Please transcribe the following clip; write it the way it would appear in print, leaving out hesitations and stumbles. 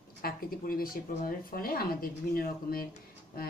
প্রাকৃতিক পরিবেশের প্রভাবের ফলে আমাদের বিভিন্ন রকমের।